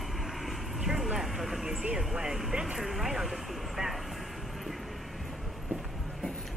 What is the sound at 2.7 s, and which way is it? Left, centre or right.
Vehicle, centre.